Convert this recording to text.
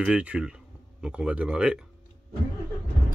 Véhicule. Donc on va démarrer.